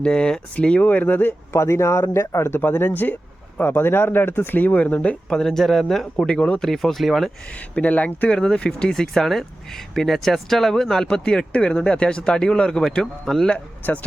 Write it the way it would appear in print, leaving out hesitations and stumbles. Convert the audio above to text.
പിന്നെ സ്ലീവ് വരുന്നത് 16-ന്റെ അടുത്ത്, 15, 16-ന്റെ അടുത്ത് സ്ലീവ് വരുന്നുണ്ട്. 15.5 തന്നെ കൂട്ടിക്കോളൂ. 3/4 സ്ലീവാണ്. പിന്നെ ലെങ്ത്ത് വരുന്നത് 56 ആണ്. പിന്നെ ചെസ്റ്റ് അളവ് 48 വരുന്നുണ്ട്. അത്യാവശ്യം തടിയുള്ളവർക്ക് പറ്റും, നല്ല ചെസ്റ്റ്.